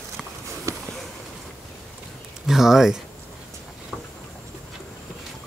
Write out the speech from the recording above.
Hi.